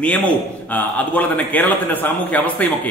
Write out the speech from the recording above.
നിയമവും അതുപോലെ തന്നെ കേരളത്തിന്റെ സാമൂഹ്യ അവസ്ഥയുമൊക്കെ.